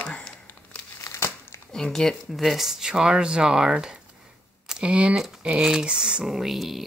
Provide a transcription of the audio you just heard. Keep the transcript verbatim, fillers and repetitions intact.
And get this Charizard in a sleeve.